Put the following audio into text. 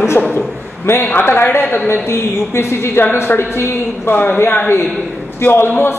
शकतो. म्हणजे आता गाईड येतात, म्हणजे ती UPSCची जनरल स्टडीची हे आहे ती ऑलमोस्ट.